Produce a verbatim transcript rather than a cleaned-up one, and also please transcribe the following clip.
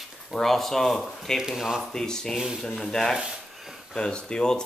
We're also taping off these seams in the deck because the old